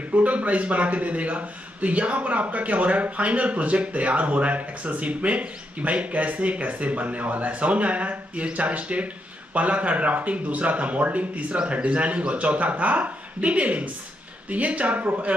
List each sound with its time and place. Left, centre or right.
0.1 s a man's voice: right